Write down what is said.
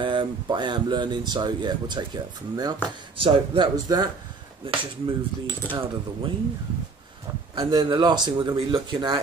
But I am learning, so yeah, we'll take it up from now. So that was that. Let's just move these out of the way. And then the last thing we're going to be looking at